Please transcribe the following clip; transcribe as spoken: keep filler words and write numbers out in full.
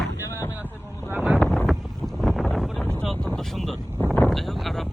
Cameraman আছে মোহাম্মদ রানা। পরিবেশটা অত্যন্ত সুন্দর। যাই হোক, আর।